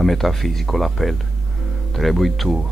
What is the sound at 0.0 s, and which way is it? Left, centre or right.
Speech, centre.